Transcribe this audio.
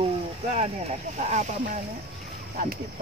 ก็เนี่ยแหละก็เอาประมาณนี้30